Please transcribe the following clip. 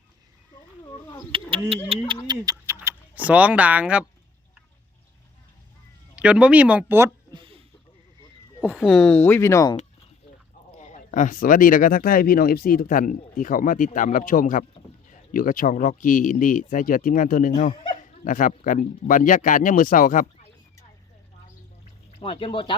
สองด่างครับ จนบ่มีหม่องปลด โอ้โห พี่น้อง อ่ะ สวัสดีแล้วก็ทักทายพี่น้องเอฟซีทุกท่านที่เข้ามาติดตามรับชมครับ อยู่กับช่องร็อกกี้อินดี้ สายจวดทีมงานตัวหนึ่งเฮานะครับ กันบรรยากาศยามมื้อเช้าครับ โอ้ย จนบ่จับ